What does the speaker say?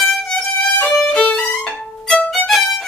(no speech)